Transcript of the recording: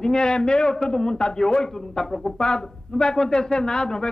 O dinheiro é meu, todo mundo está de olho, todo mundo está preocupado. Não vai acontecer nada, não vai.